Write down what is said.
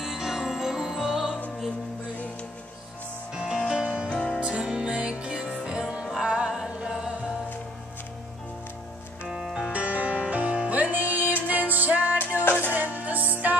You a warm embrace to make you feel my love. When the evening shadows and the stars.